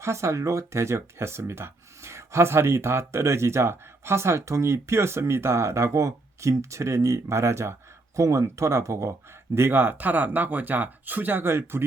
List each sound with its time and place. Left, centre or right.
0.0 s speech: right
9.6 s speech: right